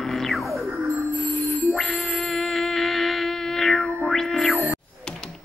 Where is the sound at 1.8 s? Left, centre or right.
Centre.